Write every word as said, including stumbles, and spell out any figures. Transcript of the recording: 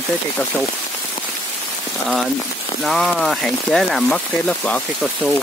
cái cây cao su. À, nó hạn chế làm mất cái lớp vỏ cây cao su.